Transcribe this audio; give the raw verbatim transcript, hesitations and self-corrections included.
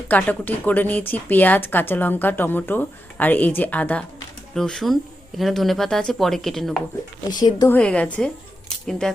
কাটাকুটি করে নিয়েছি পেঁয়াজ, কাঁচা লঙ্কা, টমেটো আর এই যে আদা রসুন। এখানে ধনেপাতা আছে, পরে কেটে নেবো। এই সেদ্ধ হয়ে গেছে কিন্তু।